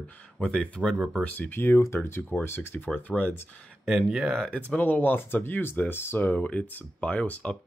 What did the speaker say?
With a Threadripper CPU, 32 cores, 64 threads. And yeah, it's been a little while since I've used this, so it's BIOS.